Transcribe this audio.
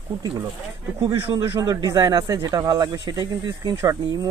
কুর্তিগুলো। তো খুবই সুন্দর সুন্দর ডিজাইন আছে, যেটা ভালো লাগবে সেটাই কিন্তু স্ক্রিনশট নিয়ে।